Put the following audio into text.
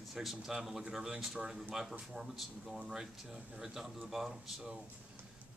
Take some time and look at everything, starting with my performance and going right down to the bottom. So.